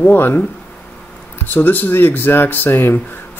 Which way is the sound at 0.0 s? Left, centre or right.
Left.